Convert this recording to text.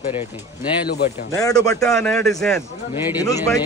Rate है। नया दुपट्टा, नया दुपट्टा, नया डिजाइन। यूनुस भाई।